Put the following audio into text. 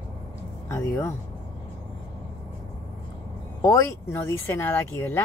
Adiós. Hoy no dice nada aquí, ¿verdad?